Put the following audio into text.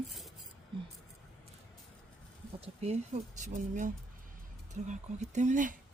어차피 흙 집어넣으면 들어갈 거기 때문에.